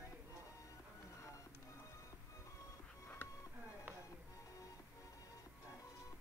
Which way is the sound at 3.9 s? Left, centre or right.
Right.